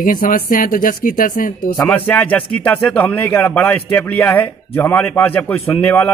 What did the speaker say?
लेकिन समस्याएं तो जस की तस हैं, तो समस्याएं जस की तस है। तो हमने एक बड़ा स्टेप लिया है, जो हमारे पास जब कोई सुनने वाला।